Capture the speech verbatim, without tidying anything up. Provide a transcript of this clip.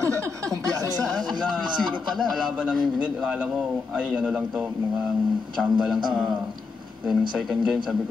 Kumpiyansa, Kasi una, zero pa lang. Kalaban namin Benilde, akala ko, ay ano lang to, mukhang chamba lang siguro. Then yung second game, sabi ko,